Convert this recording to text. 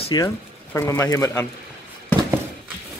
Hier, fangen wir mal hiermit an.